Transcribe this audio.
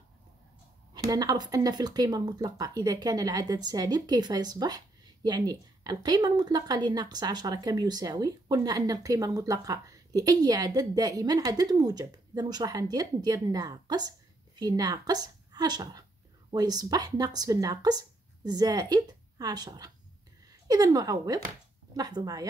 احنا نعرف أن في القيمة المطلقة إذا كان العدد سالب كيف يصبح؟ يعني القيمة المطلقة لناقص 10 كم يساوي؟ قلنا أن القيمة المطلقة لأي عدد دائما عدد موجب. إذا واش راح ندير؟ ندير ناقص في ناقص 10 ويصبح ناقص في الناقص زائد 10. إذا نعوض، لاحظوا معايا.